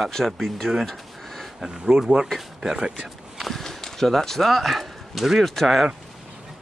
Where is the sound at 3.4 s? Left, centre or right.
Centre.